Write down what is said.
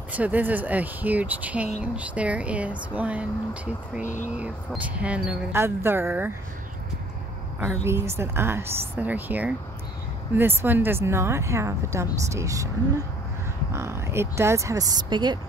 So this is a huge change. There is 1, 2, 3, 4, 10 over the other RVs than us that are here. This one does not have a dump station. It does have a spigot.